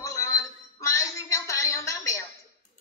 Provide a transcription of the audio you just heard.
Rolando, mais o inventário em andamento.